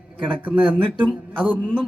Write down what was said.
കിടക്കുന്നത്. എന്നിട്ടും അതൊന്നും.